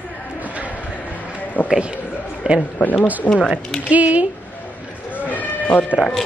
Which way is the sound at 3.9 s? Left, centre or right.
Right.